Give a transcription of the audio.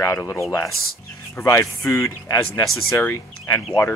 Out a little less. Provide food as necessary and water.